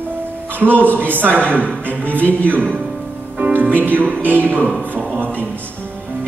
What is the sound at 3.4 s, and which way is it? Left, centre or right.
Speech, right.